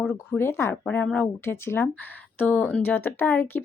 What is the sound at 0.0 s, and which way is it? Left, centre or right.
Speech, centre.